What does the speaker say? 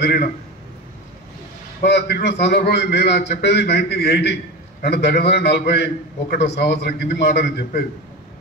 తిరిగినాం. మరి ఆ తిరిగిన సందర్భంలో నేను చెప్పేది 1980 అంటే దగ్గర దగ్గర 41వ సంవత్సరం కింది మాట నేను చెప్పేది.